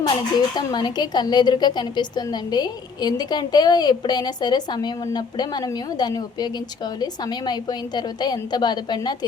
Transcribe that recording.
మన జీవితం మనకే కళ్ళెదురుగా కనిపిస్తుందండి. ఎందుకంటే ఎప్పుడైనా సరే సమయం ఉన్నప్పుడే మనము దాన్ని ఉపయోగించుకోవాలి. సమయం అయిపోయిన తర్వాత ఎంత బాధపడినా.